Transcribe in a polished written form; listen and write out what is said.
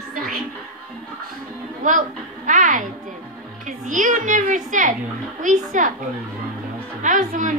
Suck. Well, I did. Because you never said we suck. I was the one.